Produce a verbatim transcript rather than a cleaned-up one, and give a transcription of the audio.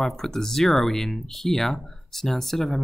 I've put the zero in here. So now instead of having